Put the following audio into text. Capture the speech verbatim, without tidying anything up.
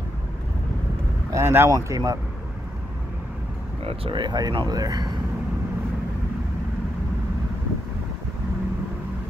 And that one came up. That's already hiding over there.